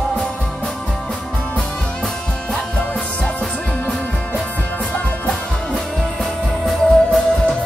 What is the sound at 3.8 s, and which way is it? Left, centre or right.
Music, left.